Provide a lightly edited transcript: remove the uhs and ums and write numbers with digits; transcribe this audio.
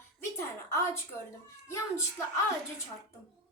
Bir tane ağaç gördüm. Yanlışlıkla ağaca çarptım.